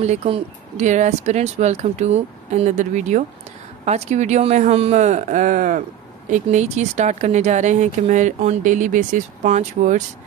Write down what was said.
Alaikum dear aspirants, welcome to another video. आज की video में हम एक नई चीज़ स्टार्ट करने जा रहे हैं कि मैं on daily basis 5 words.